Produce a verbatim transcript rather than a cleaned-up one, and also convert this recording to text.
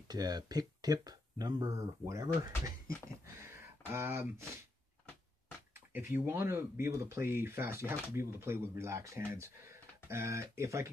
Uh, pick tip number whatever. um, if you want to be able to play fast, you have to be able to play with relaxed hands. Uh, if I could